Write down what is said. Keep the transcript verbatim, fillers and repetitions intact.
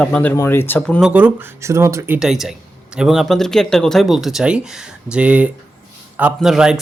আপনাদের মনের ইচ্ছা পূর্ণ করুক, শুধুমাত্র এটাই চাই। এবং আপনাদেরকে একটা কথাই বলতে চাই যে আপনার রাইট।